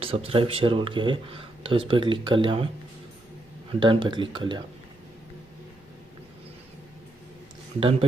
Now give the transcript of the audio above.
Subscribe share बोल के है, तो इस पर क्लिक कर लिया मैं, डन पे क्लिक कर लिया। डन पे।